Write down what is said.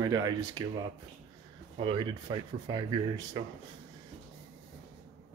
I just give up. Although he did fight for 5 years, so.